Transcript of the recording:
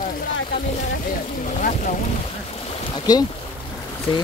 ¿Aquí? Sí.